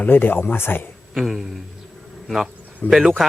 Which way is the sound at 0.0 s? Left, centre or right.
Left.